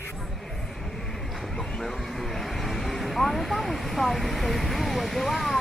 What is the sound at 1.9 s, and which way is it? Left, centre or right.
Vehicle, centre.